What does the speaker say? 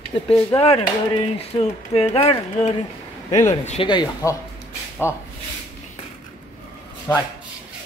Pegar, Lourenço, pegar, Lourenço. Vem, Lourenço, chega aí, ó. Ó. Vai.